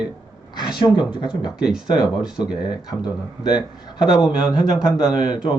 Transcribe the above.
아쉬운 경주가 좀 몇 개 있어요. 머릿속에 감도는. 근데 하다 보면 현장 판단을 좀